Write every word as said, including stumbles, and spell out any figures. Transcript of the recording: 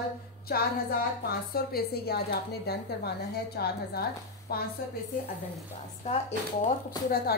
चार हज़ार पाँच सौ रुपये से ये आज आपने डन करवाना है। चार हज़ार पाँच सौ रुपये से अदन लिबास का। एक और खूबसूरत।